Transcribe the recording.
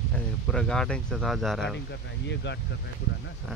अरे पूरा गार्डन के साथ जा रहा है। गार्डिंग कर रहा है, ये गार्ड कर रहा है पूरा ना।